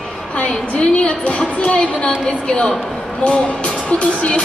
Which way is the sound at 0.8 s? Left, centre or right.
Left.